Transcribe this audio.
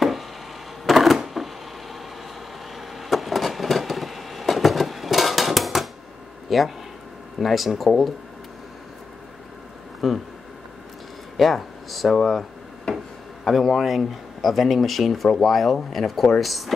Yeah, nice and cold. Yeah, so I've been wanting a vending machine for a while, and of course,